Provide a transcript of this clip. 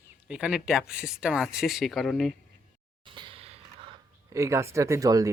এখানে tap system আছে, সে কারণে এই গাছটাতে জল দিই।